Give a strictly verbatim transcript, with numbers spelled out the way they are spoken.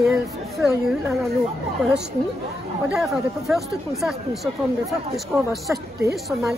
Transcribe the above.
Før jul, eller nå på høsten. Og der hadde på første konserten så kom det faktisk over sytti som meldte.